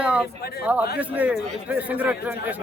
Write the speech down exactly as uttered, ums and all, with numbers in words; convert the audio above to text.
Obviously Singareddy Venkatesh.